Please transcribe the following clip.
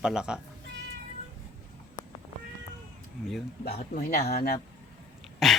Palaka. Ayun. Bakit mo hinahanap?